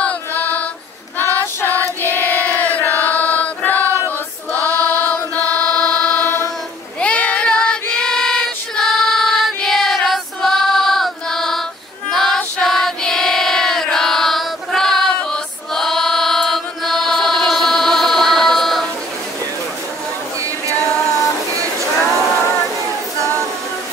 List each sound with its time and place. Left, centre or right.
0.0 s music: left
1.1 s child singing: left
2.8 s chant: left
4.6 s choir: right
4.8 s music: left
7.0 s child singing: centre
12.1 s female singing: centre
12.6 s child singing: centre
15.7 s chant: centre